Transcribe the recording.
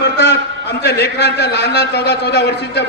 मरतात. आमच्या लेकरांच्या लहान लहान 14-14 वर्षांच्या.